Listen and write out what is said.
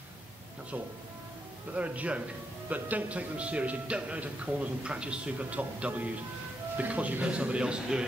That's all. But they're a joke. But don't take them seriously. Don't go into corners and practice super top W's because you've heard somebody else do it.